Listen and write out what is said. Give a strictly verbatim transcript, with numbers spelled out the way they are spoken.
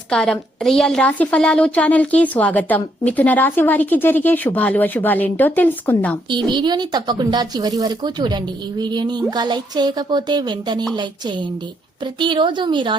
నమస్కారం. రియల్ రాశి ఫలాలు ఛానల్ కి స్వాగతం. మిథున రాశి వారికి జరిగే శుభాలు అశుభాలేంటో తెలుసుకుందాం. ఈ వీడియోని తప్పకుండా చివరి వరకు చూడండి. ఈ వీడియోని ఇంకా లైక్ చేయకపోతే వెంటనే లైక్ చేయండి. ప్రతిరోజు మీ.